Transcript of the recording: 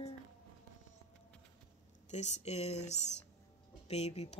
This is baby.